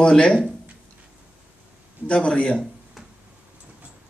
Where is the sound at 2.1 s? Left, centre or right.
Left.